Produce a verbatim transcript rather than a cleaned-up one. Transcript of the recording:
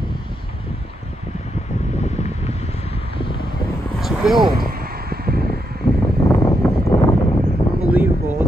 To build. Unbelievable.